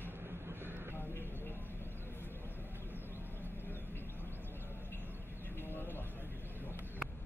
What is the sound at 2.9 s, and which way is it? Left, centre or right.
Vehicle, left.